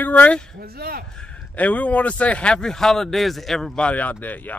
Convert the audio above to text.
Ray. What's up? And we want to say happy holidays to everybody out there, y'all.